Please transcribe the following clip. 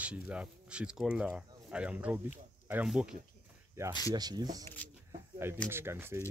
She's called I am Robbie. I am Boki. Yeah, here she is. I think she can say.